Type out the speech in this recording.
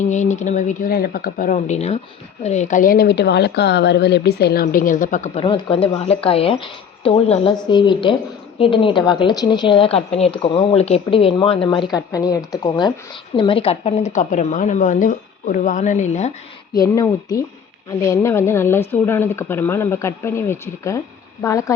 இன்றைக்கி நம்ம வீடியோவில் என்ன பார்க்க போகிறோம் அப்படின்னா, ஒரு கல்யாண வீட்டு வாழைக்காய் வறுவல் எப்படி செய்யலாம் அப்படிங்கிறத பார்க்க போகிறோம். அதுக்கு வந்து வாழைக்காயை தோல் நல்லா சீவிட்டு நீட்ட நீட்ட வாக்கில் சின்ன சின்னதாக கட் பண்ணி எடுத்துக்கோங்க. உங்களுக்கு எப்படி வேணுமோ அந்த மாதிரி கட் பண்ணி எடுத்துக்கோங்க. இந்த மாதிரி கட் பண்ணதுக்கப்புறமா நம்ம வந்து ஒரு வாணலியில் எண்ணெய் ஊற்றி அந்த எண்ணெய் வந்து நல்லா சூடானதுக்கப்புறமா நம்ம கட் பண்ணி வச்சுருக்க வாழைக்காய்.